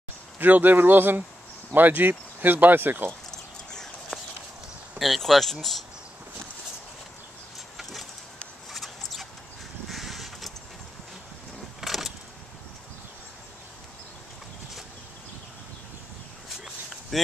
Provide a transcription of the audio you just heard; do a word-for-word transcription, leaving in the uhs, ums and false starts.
Gerald David Wilson, my Jeep, his bicycle. Any questions?